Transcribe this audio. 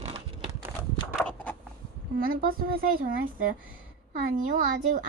엄마는 버스 회사에 전화했어요. 아니요, 아직.